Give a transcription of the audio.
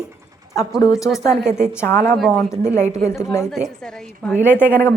అప్పుడు చూస్తానికైతే చాలా బాగుంటుంది లైట్ వెలుతురులో అయితే. వీలైతే కనుక.